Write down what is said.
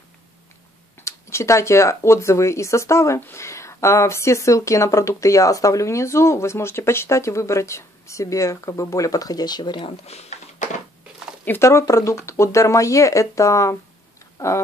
Читайте отзывы и составы. Все ссылки на продукты я оставлю внизу. Вы сможете почитать и выбрать себе как бы более подходящий вариант. И второй продукт от Derma E — это